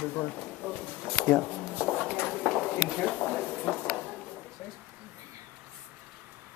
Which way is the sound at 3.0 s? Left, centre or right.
Centre.